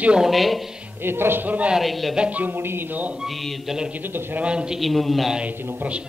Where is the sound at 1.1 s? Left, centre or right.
Right.